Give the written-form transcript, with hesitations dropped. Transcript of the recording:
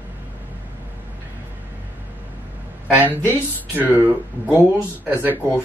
And these two goes as a